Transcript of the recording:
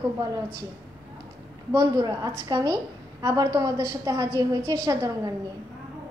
খুব ভালো আছি। বন্ধুরা, আজকে আমি আবার তোমাদের সাথে হাজির হয়েছি সাধারণ গান নিয়ে।